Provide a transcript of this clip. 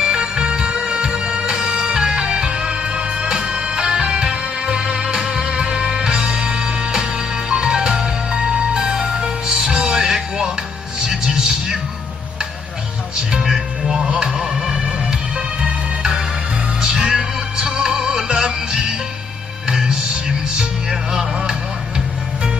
岁月是一首悲情的歌，唱出男儿的心声。